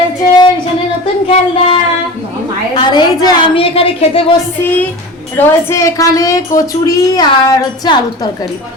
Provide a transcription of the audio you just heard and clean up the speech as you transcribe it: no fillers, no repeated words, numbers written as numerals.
হচ্ছে ঈশানের নতুন খেলনা। আর এই যে আমি এখানে খেতে বসছি, রয়েছে এখানে কচুরি আর হচ্ছে আলুর তরকারি।